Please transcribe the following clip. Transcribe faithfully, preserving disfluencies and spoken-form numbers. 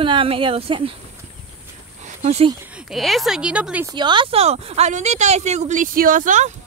Una media docena. Así. Eso, Gino precioso. ¿A dónde está ese precioso?